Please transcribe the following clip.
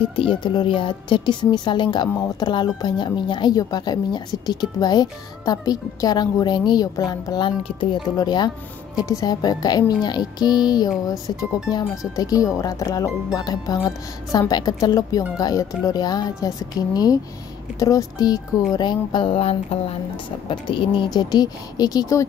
Titik ya, dulur ya. Jadi semisalnya nggak mau terlalu banyak minyak, yo pakai minyak sedikit baik, tapi cara gorengnya yo pelan-pelan gitu ya, dulur ya. Jadi saya pakai minyak iki yo secukupnya, maksudnya iki yo ora terlalu akeh banget sampai kecelup yo enggak ya, dulur ya. Aja segini, terus digoreng pelan-pelan seperti ini. Jadi iki ku.